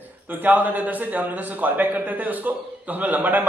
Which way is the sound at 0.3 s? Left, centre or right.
Right.